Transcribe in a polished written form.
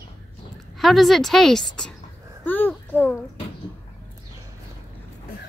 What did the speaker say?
How does it taste?